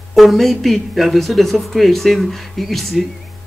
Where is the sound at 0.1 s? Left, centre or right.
Centre.